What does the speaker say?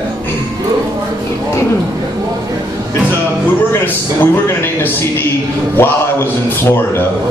It's we were gonna name the CD while I was in Florida.